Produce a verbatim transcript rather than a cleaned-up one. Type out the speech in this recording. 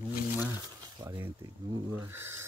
Uma, quarenta e duas.